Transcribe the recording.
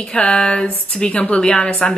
Because to be completely honest, I'm